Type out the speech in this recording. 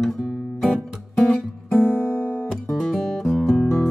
(no speech)